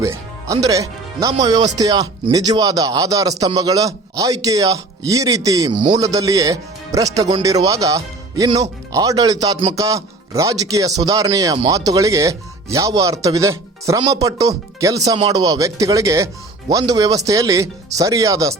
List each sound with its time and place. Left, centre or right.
0.0 s a man's voice: centre